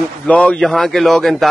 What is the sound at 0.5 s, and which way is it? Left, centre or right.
Speech, centre.